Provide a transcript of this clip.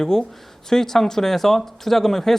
그리고 수익 창출해서 투자금을